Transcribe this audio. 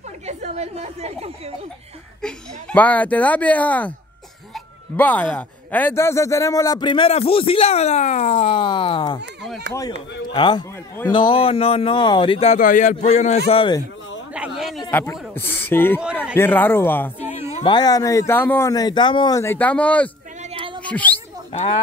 Porque sabe más cerca que vos. Vaya, ¿te da, vieja? Vaya. Entonces tenemos la primera fusilada. Con el pollo. ¿Ah? Con el pollo. No, no, no. Ahorita todavía el pollo no se sabe. La Jenny, seguro. Sí, bien raro va. Sí. Vaya, necesitamos.